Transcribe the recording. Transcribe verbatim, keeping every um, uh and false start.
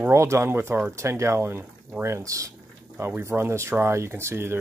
We're all done with our ten gallon rinse. Uh, we've run this dry. You can see there.